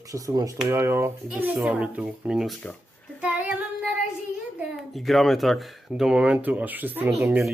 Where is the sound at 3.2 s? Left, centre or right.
Right.